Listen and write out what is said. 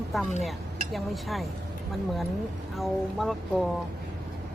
ตำเนี่ยยังไม่ใช่ มันเหมือนเอามะละกอ